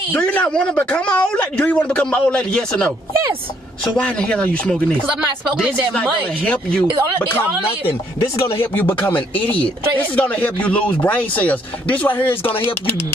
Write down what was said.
Do you not want to become an old lady? Do you want to become an old lady? Yes or no? Yes. So why in the hell are you smoking this? Because I'm not smoking that much. This is not going to help you become nothing. This is going to help you become an idiot. This is going to help you lose brain cells. This right here is going to help you.